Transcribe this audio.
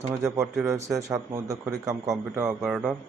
প্রথমে যে পদটি রয়েছে 7 মুদ্রাক্ষরিক cum computer operator.